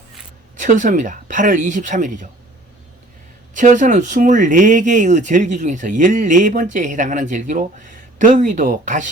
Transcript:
처서입니다. 8월 23일이죠. 처서는 24개의 절기 중에서 14번째에 해당하는 절기로 더위도